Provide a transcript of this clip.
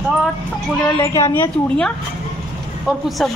तो टप्पू के लिए लेके आनी है चूड़ियाँ और कुछ।